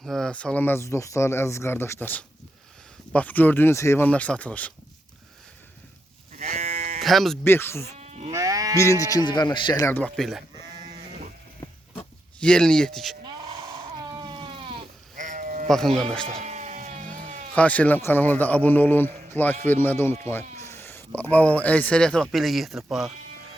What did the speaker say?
Hə, salam əziz dostlar, əziz qardaşlar. Bax gördüyünüz heyvanlar satılır. Təmiz 500 birinci, ikinci qarın eşəklərdir bax belə. Yerini yetdik. Baxın qardaşlar. Xahiş edirəm kanala da abunə olun, like verməyi də unutmayın. Bax, bax, əksəriyyəti bax belə yetirib bax.